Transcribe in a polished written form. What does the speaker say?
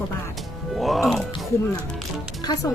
ว่าบาท คุ้มนะ ค่าส่ง